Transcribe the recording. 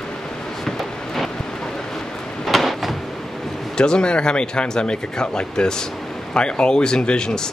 Doesn't matter how many times I make a cut like this, I always envision